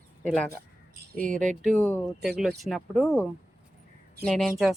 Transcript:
ఇలాగా ఈ రెడ్ తెగులు వచ్చినప్పుడు నేనేం చేస్తాను.